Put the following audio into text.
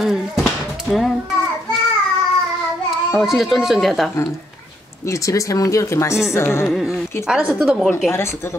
진짜 쫀득쫀득하다. 이게 집에서 해먹는 게 이렇게 맛있어. 알아서 뜯어 먹을게. 알아서 뜯어.